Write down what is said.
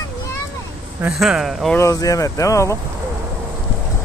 Horoz yemedi değil mi oğlum?